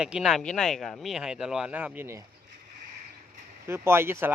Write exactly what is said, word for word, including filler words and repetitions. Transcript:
กินน้ำกินในก็มีให้ตลอดนะครับอยู่นี่ คือปล่อยอิสระ